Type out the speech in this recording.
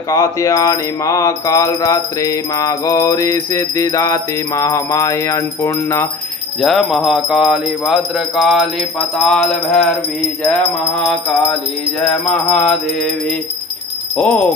कात्यायनी माँ कालरात्रि माँ गौरी सिद्धिदात्री महामाई अन्नपूर्णा। जय महाकाली भद्रकाली पताल भैरवी जय महाकाली जय महादेवी। ओम।